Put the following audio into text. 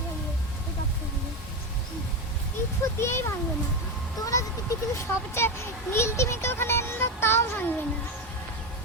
কিছু দিয়েই ভাঙবে না। তোমরা যদি পৃথিবীর সবচেয়ে নীল তিমিকে ওখানে এনে দাও, তাও ভাঙবে না।